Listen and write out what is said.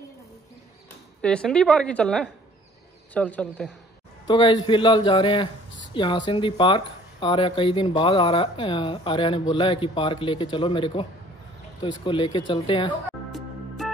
ये सिंधी पार्क ही चलना है, चल चलते हैं। तो गाइस फिलहाल जा रहे हैं यहाँ सिंधी पार्क। आर्या कई दिन बाद आ रहा, आर्या ने बोला है कि पार्क लेके चलो मेरे को, तो इसको लेके चलते हैं।